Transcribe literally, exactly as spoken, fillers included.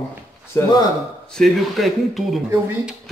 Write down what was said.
Sério. Mano. Você viu que eu caí com tudo, mano. Eu vi.